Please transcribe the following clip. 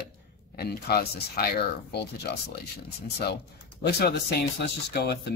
and cause this higher voltage oscillations. And so it looks about the same, so let's just go with the